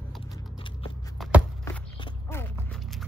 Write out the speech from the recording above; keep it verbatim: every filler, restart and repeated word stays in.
Oh.